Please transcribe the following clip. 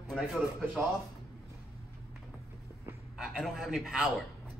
When I go to push off, I don't have any power.